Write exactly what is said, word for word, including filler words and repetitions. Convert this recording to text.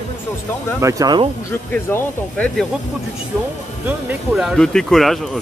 Sur le stand, hein, Bah carrément. Où je présente en fait des reproductions de mes collages. De tes collages.